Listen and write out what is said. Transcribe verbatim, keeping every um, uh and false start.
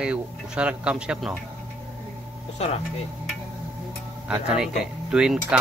Kay usa ra ka camshaft, no? Usa ra kay Ah, kani kay twin cam.